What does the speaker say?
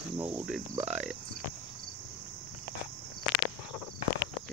Molded by it.